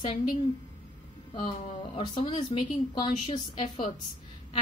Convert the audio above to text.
Sending or someone is making conscious efforts.